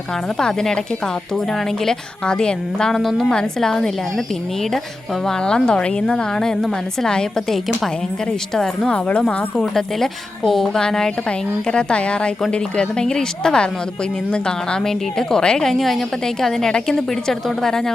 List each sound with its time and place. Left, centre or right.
0.3 s a woman's voice: centre
5.2 s a woman's voice: centre
8.9 s a woman's voice: left
9.6 s a woman's voice: centre
10.8 s a woman's voice: centre